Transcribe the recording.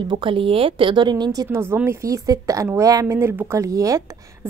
البقوليات تقدري ان انتي تنظمي فيه 6 أنواع من البقوليات.